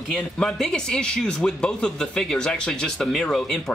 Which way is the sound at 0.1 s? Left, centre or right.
Centre.